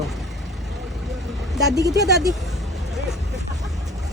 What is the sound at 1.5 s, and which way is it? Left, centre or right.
Speech, centre.